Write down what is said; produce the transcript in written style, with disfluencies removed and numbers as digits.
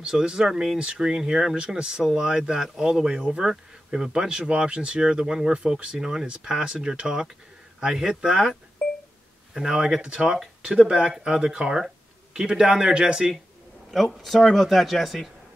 So this is our main screen here. I'm just going to slide that all the way over. We have a bunch of options here. The one we're focusing on is passenger talk. I hit that, and now I get to talk to the back of the car. Keep it down there, Jesse. Oh, sorry about that, Jesse.